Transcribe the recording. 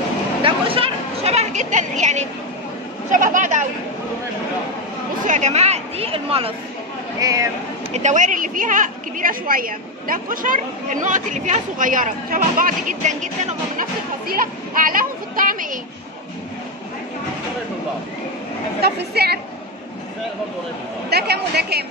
ده كشر شبه جدا، يعني شبه بعض قوي. بصوا يا جماعة، دي الملص، الدوائر اللي فيها كبيرة شوية، ده كشر النقط اللي فيها صغيرة، شبه بعض جدا جدا، هم من نفس الفصيله. اعلاهم في الطعم إيه؟ قريب من بعض. طب في السعر؟ السعر برضه قريب من بعض. ده كام وده كام؟